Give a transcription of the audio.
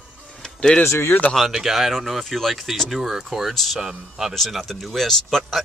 DataZoo, you're the Honda guy. I don't know if you like these newer Accords. Obviously not the newest, but